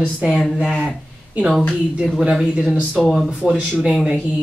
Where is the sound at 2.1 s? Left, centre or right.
Centre.